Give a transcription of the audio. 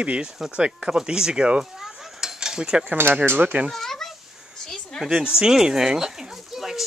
Babies. Looks like a couple days ago, we kept coming out here looking. I didn't see anything. Like.